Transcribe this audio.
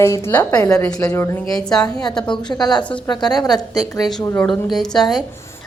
इथलं पहिलं रेषला जोडून घ्यायचं आहे. आता बघू शकाल, असंच प्रकारे प्रत्येक रेष जोडून घ्यायचं आहे.